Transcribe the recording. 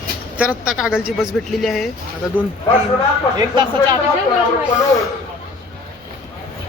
तर आत्ता कागलची बस भेटलेली आहे. आता 2-3 1 तासाच्या आत.